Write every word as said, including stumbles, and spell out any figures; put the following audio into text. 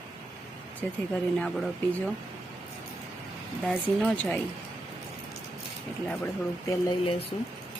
જેથી કરીને આપણો પીઝો દાઝી ન જાય. એટલે આપણે થોડુંક તેલ લઈ લેશું.